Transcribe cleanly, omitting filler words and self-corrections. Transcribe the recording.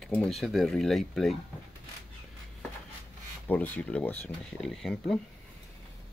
Como dice, de RelayPlay. Por decirle, voy a hacer el ejemplo.